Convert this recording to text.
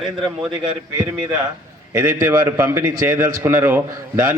నరేంద్ర మోదీ గారి పేరు మీద ఏదైతే వారు పంపిణీ చేయదలుచుకున్నారో దాన్ని.